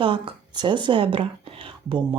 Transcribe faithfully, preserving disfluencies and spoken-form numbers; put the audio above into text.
Так, це зебра, бо.